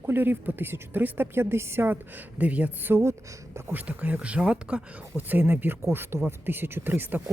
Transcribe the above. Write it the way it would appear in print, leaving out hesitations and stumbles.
Кольорів по 1350, 900, також така як жатка. Оцей набір коштував 1300.